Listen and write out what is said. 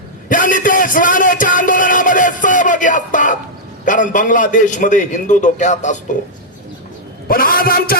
या नितेश राणेच्या आंदोलनामध्ये सहभागी असतात, कारण बांगलादेशमध्ये हिंदू धोक्यात असतो. पण आज आमच्या